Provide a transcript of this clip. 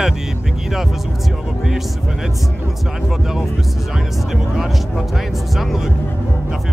Die Pegida versucht, sie europäisch zu vernetzen. Unsere Antwort darauf müsste sein, dass die demokratischen Parteien zusammenrücken. Dafür